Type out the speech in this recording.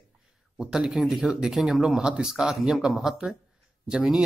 उत्तर लिखेंगे, देखेंगे हम लोग महत्व इसका, अधिनियम का महत्व। जमीनी।